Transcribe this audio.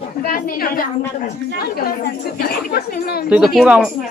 त्यही त, को गाउँ?